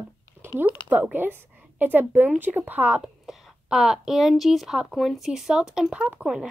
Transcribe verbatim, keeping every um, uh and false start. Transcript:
Can you focus? It's a Boom Chicka Pop, uh, Angie's Popcorn, Sea Salt, and Popcorn.